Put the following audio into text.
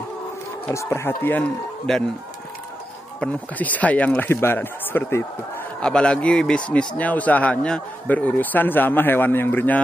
Harus perhatian dan penuh kasih sayang lah ibaratnya seperti itu. Apalagi bisnisnya, usahanya berurusan sama hewan yang bernyawa.